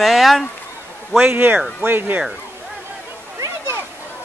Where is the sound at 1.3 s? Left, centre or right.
Right.